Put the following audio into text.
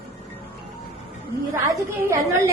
ఈ రాజకీయం ఎన్నో.